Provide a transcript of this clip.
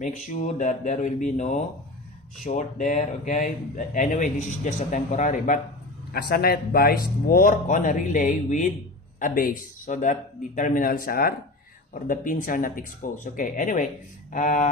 Make sure that there will be no short there, okay? Anyway, this is just a temporary, but as an advice, work on a relay with a base so that the terminals are or the pins are not exposed. Okay, anyway,